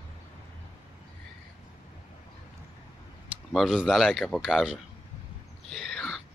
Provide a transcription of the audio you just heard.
Może z daleka pokażę.